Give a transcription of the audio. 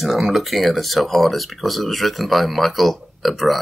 I'm looking at it so hard is because it was written by Michael Abrash.